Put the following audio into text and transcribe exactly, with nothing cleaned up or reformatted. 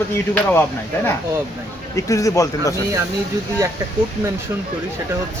ইউটিউবের অভাব নাই, তাই না? অভাব নাই। একটু যদি বলতেন দর্শক। আমি আমি যদি একটা কোট মেনশন করি, সেটা হচ্ছে।